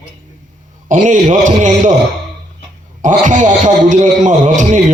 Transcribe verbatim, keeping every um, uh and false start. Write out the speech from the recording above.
અને એ રથની અંદર આખા આખા ગુજરાતમાં રથની.